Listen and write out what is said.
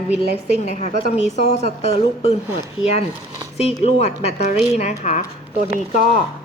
วินเลสซิ่งนะคะ ก็จะมีโซ่สเตอร์ลูกปืนหัวเทียน ซีกลวดแบตเตอรี่นะคะ ตัวนี้ก็